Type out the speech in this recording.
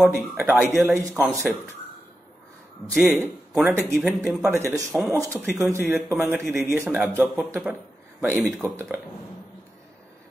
Body একটা idealise concept যে কোনো একটা গিভেন টেম্পারেচারে সমস্ত frequency electromagnetic radiation absorb করতে পারে বা এমিট করতে পারে।